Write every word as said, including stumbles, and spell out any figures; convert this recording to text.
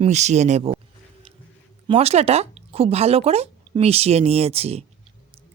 মিশিয়ে নেব। মশলাটা খুব ভালো করে মিশিয়ে নিয়েছি।